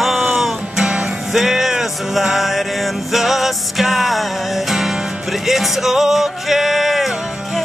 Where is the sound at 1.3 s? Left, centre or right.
Centre.